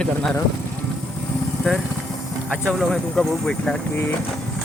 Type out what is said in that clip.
करणार आहोत. तर आजच्या व्लॉगमध्ये तुमका बघूक भेटला की.